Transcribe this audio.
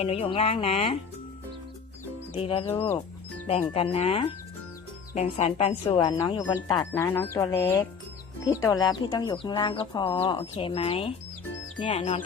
หนูอยู่ข้างล่างนะ ดีแล้วลูก แบ่งกันนะ แบ่งสรรปันส่วนน้องอยู่บนตักนะ น้องตัวเล็ก พี่โตแล้วพี่ต้องอยู่ข้างล่างก็พอ โอเคไหม เนี่ยนอน